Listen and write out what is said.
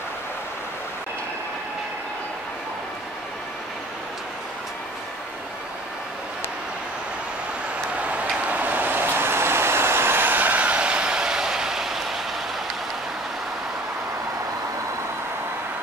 (no speech)